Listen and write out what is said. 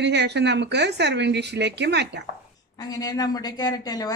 ശേഷം നമുക്ക് സെർവിങ് ഡിഷിലേക്ക് മാറ്റാം. അങ്ങനെ നമ്മുടെ ക്യാരറ്റ് ഹൽവ.